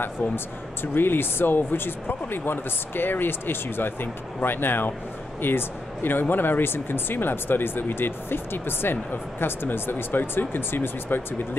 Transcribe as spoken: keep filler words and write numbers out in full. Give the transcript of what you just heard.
Platforms to really solve, which is probably one of the scariest issues I think right now, is, you know, in one of our recent ConsumerLab studies that we did, fifty percent of customers that we spoke to, consumers we spoke to with